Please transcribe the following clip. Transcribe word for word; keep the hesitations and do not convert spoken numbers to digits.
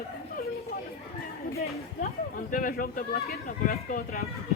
Теж непогано. Он диви, жовто-блакитно, обов'язково треба.